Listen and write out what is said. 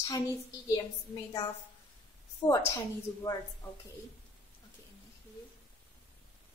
Chinese idioms made of four Chinese words, okay? Okay, and here.